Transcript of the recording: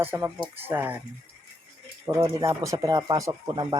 Sa mabuksan. Pero hindi na po sa pinapasok po ng